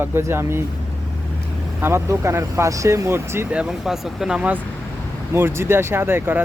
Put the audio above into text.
যে আমি আমার দোকানের পাশে মসজিদ এবং পাঁচ ওয়াক্ত নামাজ মসজিদে এসে আদায় করা।